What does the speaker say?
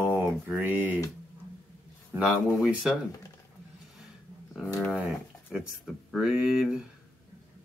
Oh, breed. Not what we said. All right. It's the breed.